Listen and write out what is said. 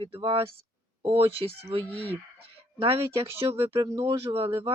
Від вас очі свої. Навіть якщо ви примножували.